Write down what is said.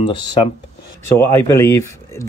The sump. So I believe